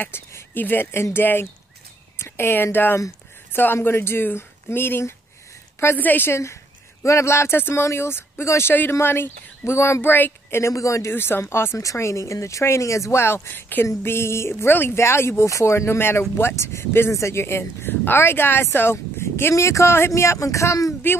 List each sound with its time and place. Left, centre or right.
0.1 s speech: left
6.3 s speech: left
10.1 s a woman's voice: left
10.7 s speech: left
11.1 s speech: left
11.8 s speech: left